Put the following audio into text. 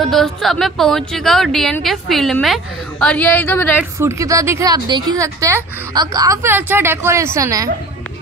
तो दोस्तों अब मैं पहुंच चुका हूँ DNK field में और यह एकदम रेड फूड की तरह दिख रहा है, आप देख ही सकते हैं। और काफ़ी अच्छा डेकोरेशन है।